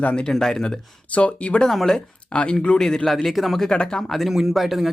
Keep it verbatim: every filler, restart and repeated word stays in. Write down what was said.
തന്നിട്ടുണ്ടായിരുന്നത്. So ഇവിടെ നമ്മൾ include ചെയ്തിട്ടുള്ള, അതിലേക്ക് നമുക്ക് കടക്കാം. അതിന് മുൻപായിട്ട് നിങ്ങൾക്ക്.